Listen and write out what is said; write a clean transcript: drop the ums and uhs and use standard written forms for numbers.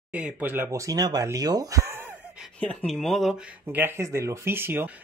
Pues la bocina valió. Ya ni modo, gajes del oficio.